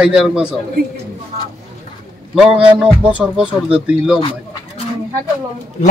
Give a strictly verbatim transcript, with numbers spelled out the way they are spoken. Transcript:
Khainarma sao. Norok nok bosor bosor de twi lomai.